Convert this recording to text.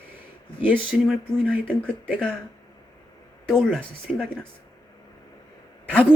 예수님을 부인하였던 그때가 떠올라서 생각이 났어.